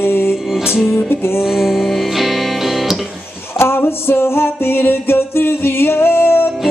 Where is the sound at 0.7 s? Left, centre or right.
Centre.